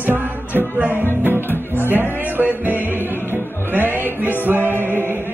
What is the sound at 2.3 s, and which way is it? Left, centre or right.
Music, right.